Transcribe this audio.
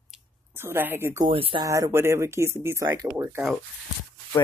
so that I could go inside or whatever it case may be, so I could work out. But